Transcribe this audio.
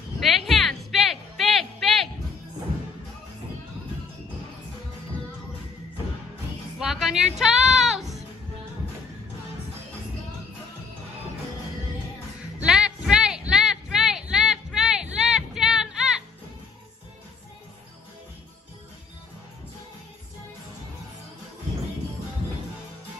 Big hands, big, big, big. Walk on your toes. Left, right, left, right, left, right, left, down, up.